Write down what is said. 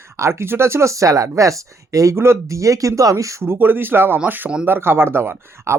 আর কিছুটা ছিল স্যালাড। ব্যাস, এইগুলো দিয়ে কিন্তু আমি শুরু করে দিয়েছিলাম আমার সন্ধ্যার খাবার দাবার।